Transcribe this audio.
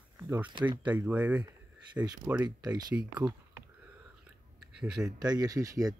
239-645-6017.